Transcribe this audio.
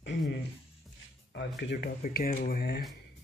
आज का जो टॉपिक है वो है।